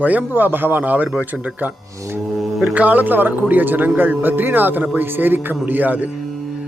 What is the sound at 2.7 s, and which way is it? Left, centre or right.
Speech, right.